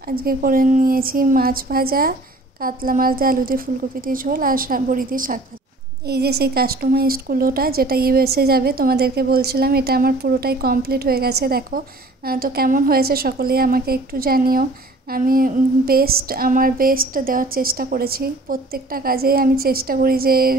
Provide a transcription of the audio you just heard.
আজকে করে নিয়েছি মাছ ভাজা, কাতলা মাছ দিয়ে আলু দিয়ে ফুলকপি দিয়ে ঝোল আর বড়ি দিয়ে শাক ভাজা। এই যে সেই কাস্টমাইজড কুলোটা যেটা ইউএসএ যাবে, তোমাদেরকে বলছিলাম, এটা আমার পুরোটাই কমপ্লিট হয়ে গেছে। দেখো তো কেমন হয়েছে সকলেই আমাকে একটু জানিও। আমি আমার বেস্ট দেওয়ার চেষ্টা করেছি। প্রত্যেকটা কাজে আমি চেষ্টা করি যে।